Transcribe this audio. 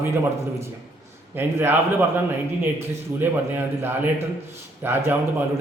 പടത്തിന്റെ വിജയം. ഞാൻ രാവിലെ പറഞ്ഞ 1986 ജൂലൈ 17-ാം തീയതി ലാലേട്ടൻ രാജാവിന്റെ മകളുടെ.